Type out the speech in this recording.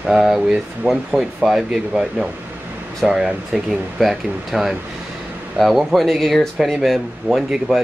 With 1.5 gigabyte, no, sorry, I'm thinking back in time. 1.8 gigahertz Pentium M, 1 gigabyte.